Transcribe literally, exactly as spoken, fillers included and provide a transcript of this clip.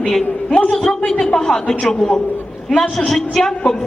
Можу зробити багато чого. Наше життя комфортне.